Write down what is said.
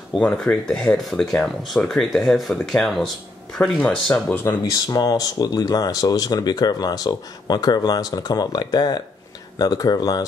We're going to create the head for the camel. So to create the head for the camel is pretty much simple. It's going to be small squiggly lines. So it's going to be a curved line. So one curved line is going to come up like that. Another curved line is